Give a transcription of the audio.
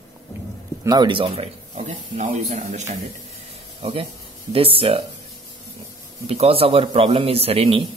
Now it is all right. Okay, now you can understand it. Okay, this because our problem is rainy,